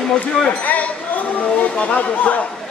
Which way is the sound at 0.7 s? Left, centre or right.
Left.